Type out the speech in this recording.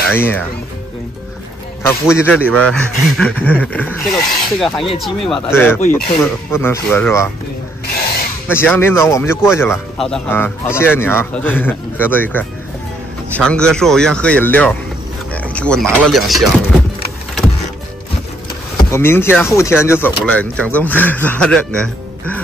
宜啊。对。他估计这里边这个行业机密吧，大家不予透露。不能说是吧？对。那行，林总，我们就过去了。好的，好的，好的，谢谢你啊，合作愉快，合作愉快。强哥说我愿喝饮料，给我拿了2箱。我明天后天就走了，你整这么多咋整啊？